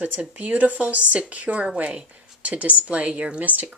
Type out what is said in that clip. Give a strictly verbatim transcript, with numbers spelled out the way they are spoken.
It's a beautiful, secure way to display your Mystic.